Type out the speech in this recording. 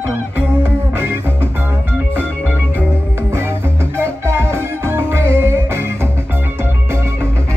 Compare me, I haven't seen a day. Let that evil way.